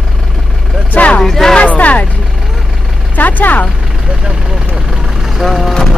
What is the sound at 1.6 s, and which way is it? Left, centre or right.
Speech, left.